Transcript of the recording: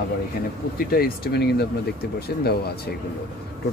আবার এখানে প্রতিটা ইনস্ট্রুমেন্ট কিন্তু আপনারা দেখতে পাচ্ছেন দেওয়া আছে এগুলো।